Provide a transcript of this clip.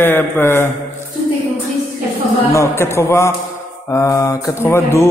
Tout est compris. Non, 80, 82.